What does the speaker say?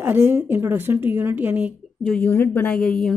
Arrange introduction to unit, यानी जो unit बनाई गई।